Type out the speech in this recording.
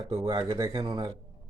তবু আগে দেখেন ওনার।